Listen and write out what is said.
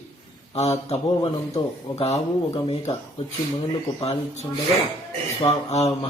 ఆ తపోవనంతో ఒక ఆవు ఒక మేక వచ్చి మునులకు పాలిచ్చుండగా ఆ.